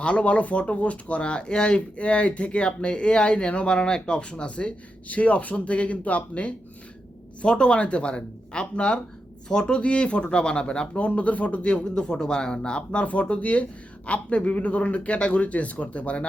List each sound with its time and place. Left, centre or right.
0.0 s speech: left
10.9 s speech: left